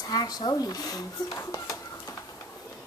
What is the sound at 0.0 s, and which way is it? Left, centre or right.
Speech, left.